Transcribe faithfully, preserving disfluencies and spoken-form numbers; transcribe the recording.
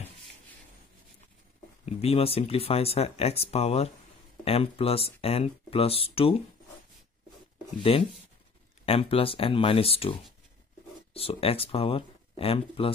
बीमा simplify छ x power m plus n plus two then m plus n minus two so x power m plus.